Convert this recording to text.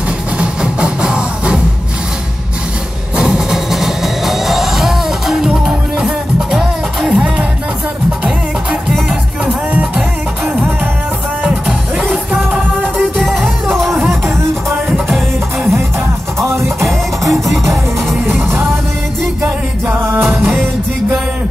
एक नूर है, एक है नजर, एक इश्क है, एक है असर। इश्क के दो है दिल पर, एक है जान और एक जिगर, जाने जिगर जाने जिगर।